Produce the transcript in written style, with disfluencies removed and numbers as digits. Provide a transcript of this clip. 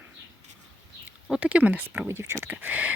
Отакі в мене справи, дівчатка.